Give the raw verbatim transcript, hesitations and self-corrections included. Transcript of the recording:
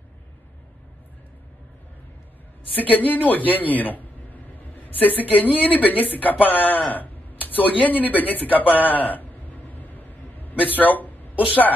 Sikanyi ne ohianyi no, sɛ sikanyi ne bɛnya sika paa, sɛ ohianyi ne bɛnya sika paa, mesrɛ wo, wohwɛ a.